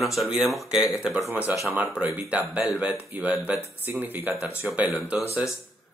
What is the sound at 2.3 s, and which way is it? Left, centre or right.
Speech, right.